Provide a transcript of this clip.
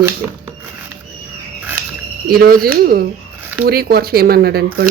ఈరోజు పూరీ కూర చేయమన్నాడు.